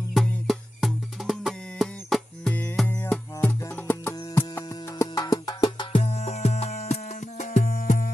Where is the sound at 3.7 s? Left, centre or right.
Left.